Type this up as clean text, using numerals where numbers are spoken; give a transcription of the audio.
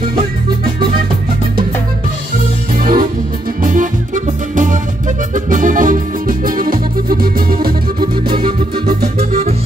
(no speech)